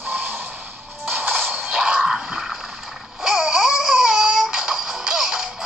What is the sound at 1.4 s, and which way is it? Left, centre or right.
Music, centre.